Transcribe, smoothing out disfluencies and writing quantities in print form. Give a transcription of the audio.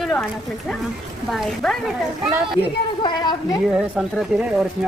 चलो आना फिर से। बाय बाय बेटा। ये क्या लगवाया आपने? ये है संतरा तीरे और इसमें।